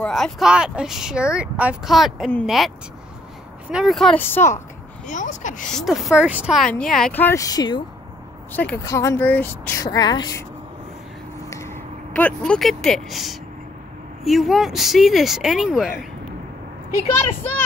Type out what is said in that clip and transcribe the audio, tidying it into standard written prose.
I've caught a shirt, I've caught a net, I've never caught a sock. You almost caught a shoe. It's the first time. Yeah, I caught a shoe. It's like a Converse trash. But look at this. You won't see this anywhere. He caught a sock!